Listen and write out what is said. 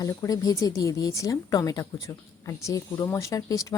ভালো করে ভেজে দিয়ে দিয়েছিলাম টমেটো কুচো। আর যে গুঁড়ো মশলার পেস্ট।